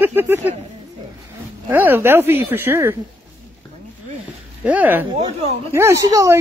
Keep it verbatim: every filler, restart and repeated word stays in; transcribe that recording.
Yeah, that'll fit you for sure. Yeah. Wardrobe. Yeah, she got like.